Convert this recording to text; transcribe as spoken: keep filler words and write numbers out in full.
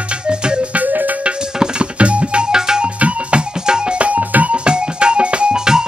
(no speech)